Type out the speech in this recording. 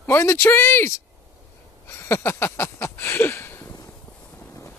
Mind the trees!